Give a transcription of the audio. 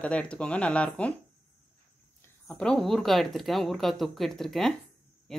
தான் எடுத்துக்கோங்க, நல்லாயிருக்கும். அப்புறம் ஊறுகாய் எடுத்திருக்கேன், ஊறுகாய் தொக்கு எடுத்திருக்கேன்.